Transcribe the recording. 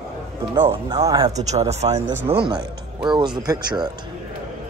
But no, now I have to try to find this Moon Knight. Where was the picture at?